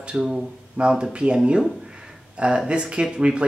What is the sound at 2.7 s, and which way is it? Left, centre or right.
Speech, right.